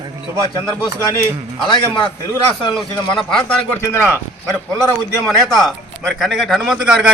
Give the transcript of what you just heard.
సుభాష్ చంద్రబోస్ కానీ, అలాగే మన తెలుగు రాష్ట్రాల్లో చెందిన మన ప్రాంతానికి కూడా చెందిన మరి పుల్లర ఉద్యమ నేత మరి కన్నెగంటి హనుమంతు గారు.